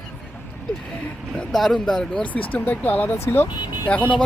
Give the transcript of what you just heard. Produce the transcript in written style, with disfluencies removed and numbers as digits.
দারুণ দারুণ, ওর সিস্টেমটা একটু আলাদা ছিল। এখন আবার।